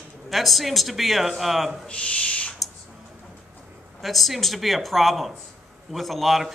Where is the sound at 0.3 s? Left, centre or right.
Centre.